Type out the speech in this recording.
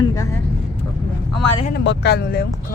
કા હે? અમારે હે ને બકાલું લેવું.